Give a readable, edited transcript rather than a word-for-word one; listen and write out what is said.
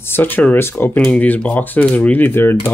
Such a risk opening these boxes. Really, they're